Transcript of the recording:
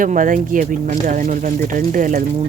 வதங்கிய பின் வந்து அதனுள் வந்து 2 அல்லது 3.